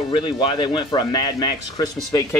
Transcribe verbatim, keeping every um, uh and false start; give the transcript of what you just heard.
Really why they went for a Mad Max Christmas Vacation.